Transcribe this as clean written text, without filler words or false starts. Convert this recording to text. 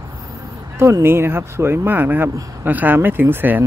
ต้นนี้นะครับสวยมากนะครับ ราคาไม่ถึงแสน